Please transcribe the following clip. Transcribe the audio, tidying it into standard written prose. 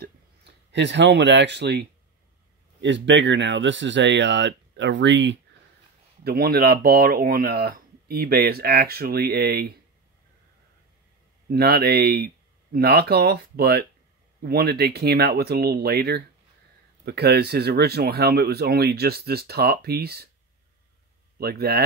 His helmet actually is bigger now. This is the one that I bought on eBay is actually not a knockoff, but one that they came out with a little later, because his original helmet was only just this top piece, like that.